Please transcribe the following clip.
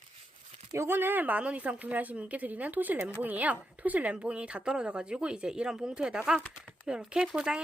요거는 10,000원 이상 구매하신 분께 드리는 토실 램봉이에요. 토실 램봉이 다 떨어져가지고 이제 이런 봉투에다가 이렇게 포장해.